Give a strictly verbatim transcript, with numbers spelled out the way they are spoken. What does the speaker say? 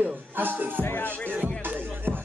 I stay fresh every day.